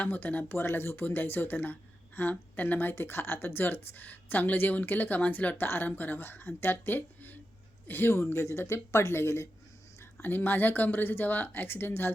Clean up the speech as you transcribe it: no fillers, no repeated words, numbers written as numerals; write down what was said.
होतं ना, पोराला झोपून द्यायचं होतं ना. हां, त्यांना माहिती आहे आता जर चांगलं जेवण केलं का माणसाला वाटतं आराम करावा, आणि त्यात ते हे होऊन गेले, तर ते पडले गेले. आणि माझ्या कमरेचं जेव्हा ॲक्सिडेंट झाला.